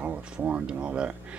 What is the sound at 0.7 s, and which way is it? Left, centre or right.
Speech, centre.